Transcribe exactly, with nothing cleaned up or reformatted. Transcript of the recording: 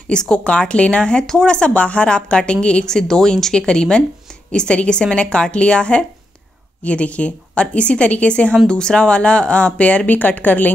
इसको काट लेना है। थोड़ा सा बाहर आप काटेंगे, एक से दो इंच के करीबन। इस तरीके से मैंने काट लिया है, ये देखिए। और इसी तरीके से हम दूसरा वाला पेयर भी कट कर लेंगे।